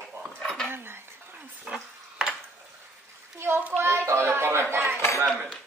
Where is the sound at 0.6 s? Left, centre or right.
Right.